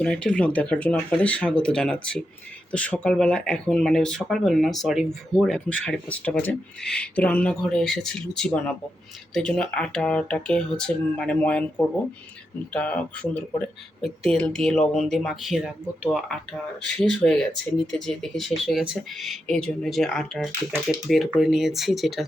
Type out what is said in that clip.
একটি ভ্লগ দেখার জন্য আপনাদের স্বাগত জানাচ্ছি। তো সকালবেলা এখন মানে সকালবেলা না, সরি, ভোর এখন 5:30 বাজে। তো রান্নাঘরে এসেছি, লুচি বানাবো। তো এই জন্য আটাটাকে হচ্ছে মানে ময়ান করবো, টা সুন্দর করে ওই তেল দিয়ে লবণ দিয়ে মাখিয়ে রাখবো। তো আটা শেষ হয়ে গেছে, নিতে যেয়ে দেখে শেষ হয়ে গেছে। এই জন্য যে আটার কি প্যাকেট বের করে নিয়েছি, যেটা।